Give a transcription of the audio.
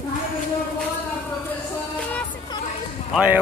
Olha.